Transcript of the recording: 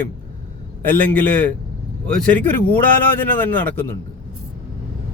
അല്ലെങ്കിൽ ശരിക്കും ഒരു ഗൂഢാലോചന തന്നെ നടക്കുന്നുണ്ട്.